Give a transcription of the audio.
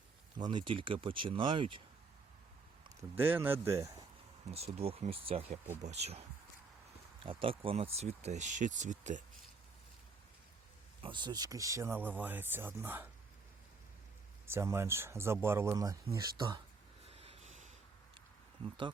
Вони тільки починають. Де-не-де. Ось у двох місцях я побачив. А так вона цвіте, ще цвіте. Ось очки ще наливається одна. Ця менш забарвлена, ніж та. Ну так.